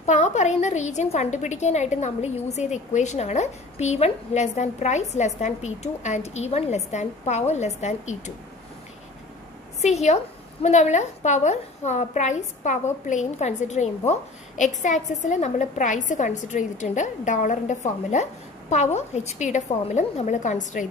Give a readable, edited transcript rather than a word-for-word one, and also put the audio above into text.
അപ്പോൾ ആ പറയുന്ന റീജിയൻ കണ്ടുപിടിക്കാനായിട്ട് നമ്മൾ യൂസ് ചെയ്ത ഇക്വേഷൻ ആണ് P1 less than price less than P2 and E1 less than power less than E2. See here, നമ്മൾ power price power plane consider ചെയ്യുമ്പോൾ എക്സ് ആക്സിസിൽ നമ്മൾ പ്രൈസ് കൺസിഡർ ചെയ്തിട്ടുണ്ട് ഡോളറിന്റെ ഫോമിൽ, പവർ HP-യുടെ ഫോമിലും നമ്മൾ കൺസിഡർ.